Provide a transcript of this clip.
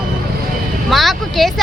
మాకు కేసీఆర్.